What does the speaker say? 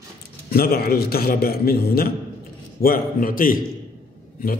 نضع الكهرباء من هنا ونعطيه.